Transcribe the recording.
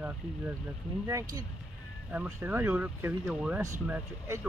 Üdvözlök mindenkit! Most egy nagyon röpke videó lesz, mert csak egy